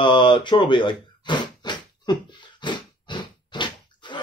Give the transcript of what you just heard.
Chortleby, like.